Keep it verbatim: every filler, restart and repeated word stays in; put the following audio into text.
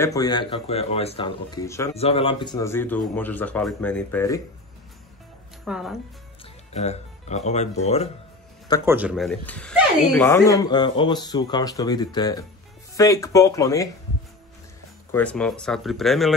Lijepo je kako je ovaj stan okićen. Za ove lampice na zidu možeš zahvaliti meni i Peri. Hvala. E, a ovaj bor također meni. Uglavnom, e, ovo su, kao što vidite, fake pokloni koje smo sad pripremili.